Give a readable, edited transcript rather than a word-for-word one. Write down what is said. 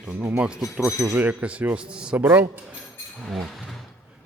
Ну, Макс тут трохи вже якось його собрав. От.